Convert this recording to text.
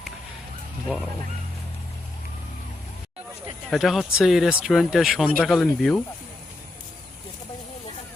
Wow. এটা হচ্ছে এই রেস্টুরেন্টের সন্ধ্যাকালীন ভিউ।